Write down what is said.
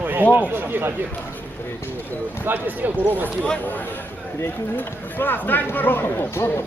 Гол. Сзади стенку, Рома, сделай. Третий. Просто.